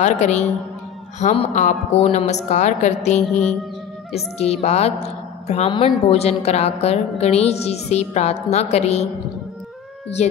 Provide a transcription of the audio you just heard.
करें, हम आपको नमस्कार करते हैं। इसके बाद ब्राह्मण भोजन कराकर गणेश जी से प्रार्थना करें।